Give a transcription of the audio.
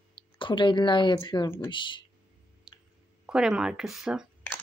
Koreliler yapıyor bu iş. Kore markası.